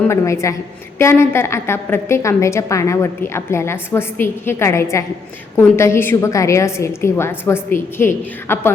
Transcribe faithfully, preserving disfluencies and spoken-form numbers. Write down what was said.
बनवायचं आहे. त्यानंतर आता प्रत्येक आंब्याच्या पानावरती आपल्याला स्वस्तिक हे काढायचं आहे. कोणतंही शुभ कार्य असेल तेव्हा स्वस्तिक हे आपण.